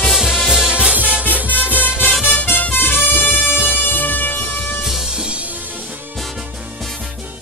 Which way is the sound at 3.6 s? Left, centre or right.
Left.